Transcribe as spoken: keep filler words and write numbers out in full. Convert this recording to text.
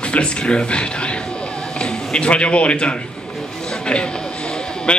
Fläskröv där. Inte för att jag varit där. Nej. Men